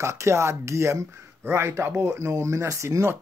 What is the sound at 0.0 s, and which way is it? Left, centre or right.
Speech, right.